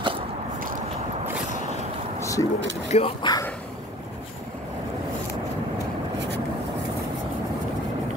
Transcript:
See what we've got.